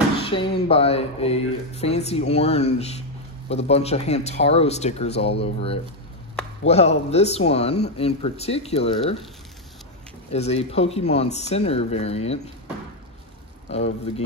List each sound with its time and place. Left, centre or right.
0.3 s speech: centre
10.3 s speech: left
13.7 s speech: left